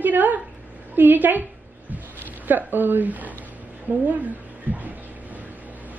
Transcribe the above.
Chứ nữa. Gì vậy chị? Trời ơi, múa nữa.